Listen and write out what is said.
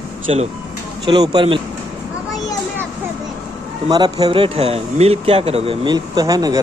चलो चलो ऊपर में। पापा ये मेरा फेवरेट। तुम्हारा फेवरेट है। मिल्क क्या करोगे? मिल्क तो है ना घर।